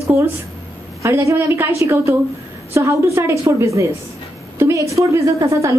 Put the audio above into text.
Course आणि त्याच्यामध्ये आम्ही काय शिकवतो? So how to start export business. तुम्ही एक्सपोर्ट बिझनेस कसा चालू.